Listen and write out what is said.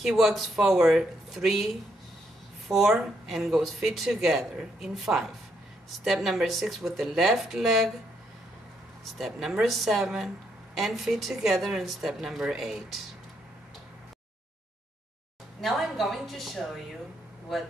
He walks forward 3, 4, and goes feet together in 5. Step number 6 with the left leg, step number 7, and feet together in step number 8. Now I'm going to show you what